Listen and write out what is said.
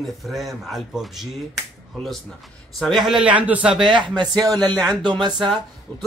Frame على البوبجي. خلصنا. صباح للي عنده صباح، مساء للي عنده مساء.